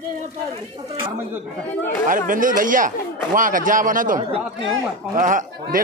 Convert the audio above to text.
अरे बिंदु भैया, वहाँ का जा बना तुम। हाँ, देख।